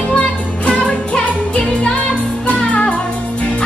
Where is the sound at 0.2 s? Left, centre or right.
Left.